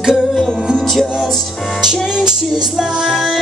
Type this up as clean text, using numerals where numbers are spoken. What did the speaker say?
Girl who just changed his life.